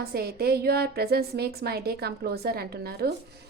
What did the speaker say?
అయితే "Your presence makes my day come closer" అంటున్నారు.